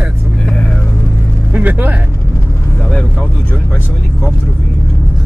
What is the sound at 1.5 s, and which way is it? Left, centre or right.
Vehicle, right.